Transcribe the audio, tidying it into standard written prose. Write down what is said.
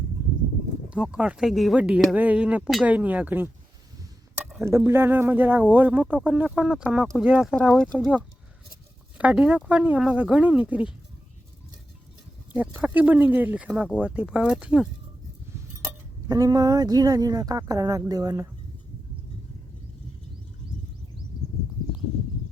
ધોકડ થઈ ગઈ વડી, હવે એને પુગાય નહીં આગળ. ડબલાનામાં જરાક હોલ મોટો કરી નાખવાનો. તમાકુ જરા તરા હોય તો જો કાઢી નાખવાની. આમાં તો ઘણી નીકળી, એક ફાંકી બની ગઈ એટલી તમાકુ હતી, પણ હવે થયું. અને એમાં ઝીણા ઝીણા કાંકરા નાખી દેવાના.